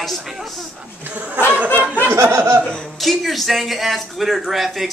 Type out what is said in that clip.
MySpace. Keep your Xanga-ass glitter graphics.